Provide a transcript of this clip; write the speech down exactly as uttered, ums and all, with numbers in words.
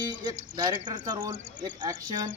एक डायरेक्टरचा रोल, एक ॲक्शन.